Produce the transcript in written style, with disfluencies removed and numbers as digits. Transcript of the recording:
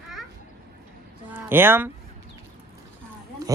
એમ.